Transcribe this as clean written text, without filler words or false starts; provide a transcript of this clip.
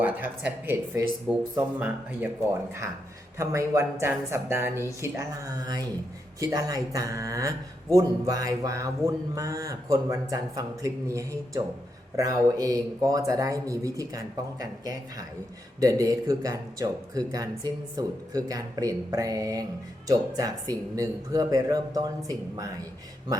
ทักแชทเพจ Facebook ส้มมะพยากรณ์ค่ะทำไมวันจันทร์สัปดาห์นี้คิดอะไร คิดอะไรจ้า วุ่นวายว้าวุ่นมาก คนวันจันทร์ฟังคลิปนี้ให้จบ เราเองก็จะได้มีวิธีการป้องกันแก้ไข The Death คือการจบ คือการสิ้นสุด คือการเปลี่ยนแปลง จบจากสิ่งหนึ่งเพื่อไปเริ่มต้นสิ่งใหม่